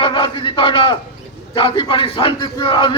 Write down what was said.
রাজনীতি করে না, জাতীয় পার্টি শান্তিপ্রিয় রাজনীতি।